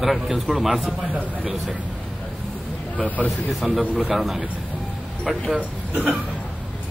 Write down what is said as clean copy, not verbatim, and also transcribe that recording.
ಕೆಲಸಗಳು ಮಾಡಿಸುತ್ತೆ ಕೆಲವು ಸರಿ ಪರಿಸ್ಥಿತಿ ಸಂದರ್ಭಗಳು ಕಾರಣ ಆಗುತ್ತೆ. ಬಟ್.